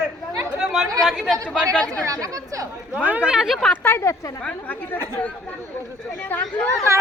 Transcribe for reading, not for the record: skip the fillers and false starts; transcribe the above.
আমি আজকে পাত্তাই দিচ্ছে না।